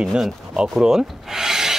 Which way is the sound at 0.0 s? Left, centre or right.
Centre.